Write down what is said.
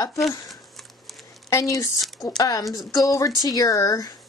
Up and you go over to your